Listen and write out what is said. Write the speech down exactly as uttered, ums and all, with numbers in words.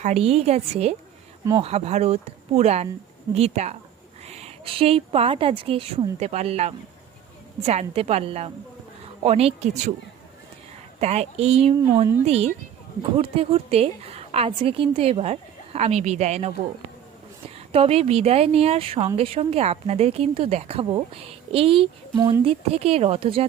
হারিয়েই গেছে মহাভারত, পুরাণ, গীতা। সেই পাঠ আজকে শুনতে পারলাম, জানতে পারলাম অনেক কিছু। তাই এই মন্দির ঘুরতে ঘুরতে আজকে কিন্তু এবার আমি বিদায় নেব। তবে বিদায় নেওয়ার সঙ্গে সঙ্গে আপনাদের কিন্তু দেখাবো এই মন্দির থেকে রথযাত্রা।